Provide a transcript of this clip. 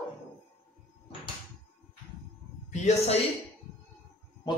PSI.